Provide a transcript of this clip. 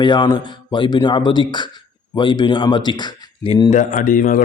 വഇബ്നു അബ്ദിക് വഇബ്നു അമതിക്, നിന്റെ അടിമകൾ.